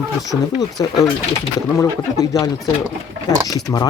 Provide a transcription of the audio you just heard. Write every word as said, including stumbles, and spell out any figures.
Плюс що не вилупиться, е, я собі так намалював картинку, ідеально це п'ять-шість.